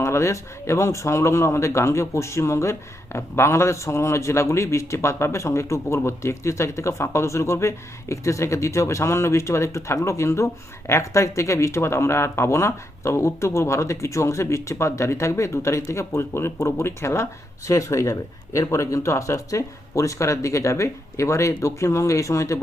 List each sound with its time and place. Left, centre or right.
0.0 s speech: left